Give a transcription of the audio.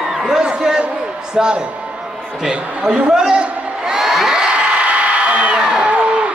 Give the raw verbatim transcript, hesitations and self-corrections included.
Let's get started. Okay. Are you ready?